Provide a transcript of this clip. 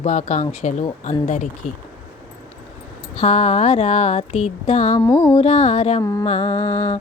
శుభాకాంక్షలు అందరికీ. హారతిద్దాము రారమ్మ.